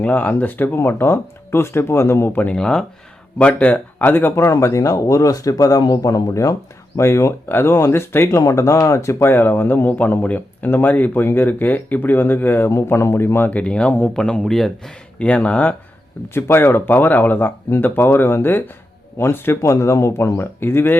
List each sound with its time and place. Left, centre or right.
0.0 s speech: left
2.6 s speech: centre; by 4.4 s left
4.4 s speech: left
8.4 s speech: left
13.5 s speech: centre
15.2 s speech: centre
16.3 s speech: left